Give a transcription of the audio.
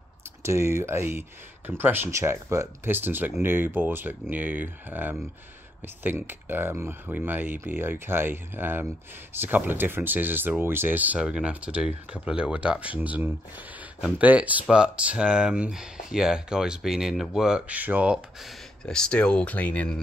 do a compression check, but pistons look new, bores look new. I think we may be okay. There's a couple of differences, as there always is, so we're going to have to do a couple of little adaptions and bits, but yeah, guys have been in the workshop. They're still cleaning.